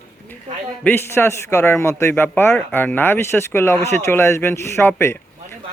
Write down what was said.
বিশ্বাস করার মতোই ব্যাপার, আর না বিশ্বাস করলে অবশ্যই চলে আসবেন শপে।